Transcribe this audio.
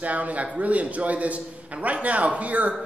Astounding. I've really enjoyed this. And right now, here